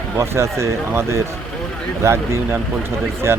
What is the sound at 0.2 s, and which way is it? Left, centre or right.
Speech, right.